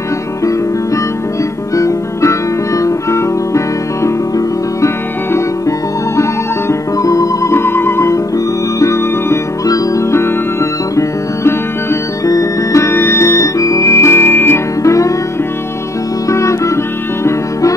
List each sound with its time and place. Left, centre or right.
1.8 s music: left
14.8 s music: left
16.3 s music: left